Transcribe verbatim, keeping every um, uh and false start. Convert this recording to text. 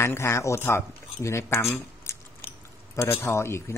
ร้านค้าโอท็อปอยู่ในปั๊มปตทอีกพี่